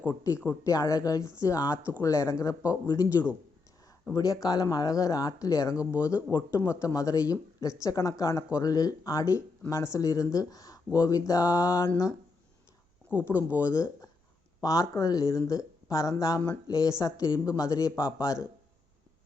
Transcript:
கொட்டி கொட்டி அழகழித்து ஆற்றுக்குள்ளே இறங்குறப்போ விடிஞ்சிடும். விடியற்காலம் அழகர் ஆற்றில் இறங்கும்போது ஒட்டுமொத்த மதுரையும் லட்சக்கணக்கான குரலில் அடி மனசிலிருந்து கோவிந்தான்னு கூப்பிடும்போது பாற்கடலில் இருந்து பரந்தாமன் லேசாக திரும்பி மதுரையை பார்ப்பார்.